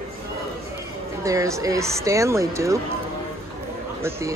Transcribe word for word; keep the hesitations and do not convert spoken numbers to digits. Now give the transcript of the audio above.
There's a Stanley dupe with the